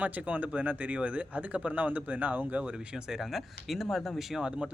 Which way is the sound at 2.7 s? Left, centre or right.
Right.